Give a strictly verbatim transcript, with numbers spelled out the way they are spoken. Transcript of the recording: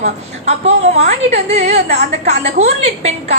அப்போ அவங்க வாங்கிட்டு வந்து அந்த அந்த க- அந்த ஹூர்லிட் பென்.